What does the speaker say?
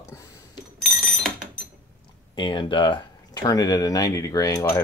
And turn it at a 90-degree angle. I